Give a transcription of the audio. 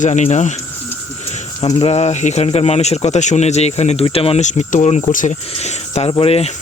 জানি না। আমরা এখানকার মানুষের কথা শুনে যে এখানে দুইটা মানুষ মৃত্যুবরণ করছে, তারপরে।